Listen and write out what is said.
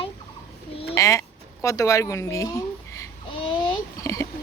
হ্যাঁ, কতবার গুনবি? 8।